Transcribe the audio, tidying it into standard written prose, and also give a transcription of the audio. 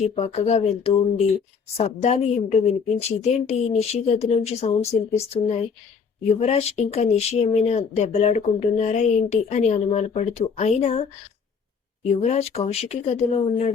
పక్కగా వెళ్తూ ఉండి శబ్దాలు ఏమిటో వినిపించి, ఇదేంటి నిషి గది నుంచి సౌండ్స్ వినిపిస్తున్నాయి, యువరాజ్ ఇంకా నిషి ఏమైనా దెబ్బలాడుకుంటున్నారా ఏంటి అని అనుమానపడుతూ, అయినా యువరాజ్ కౌశికి గదిలో ఉన్నాడు.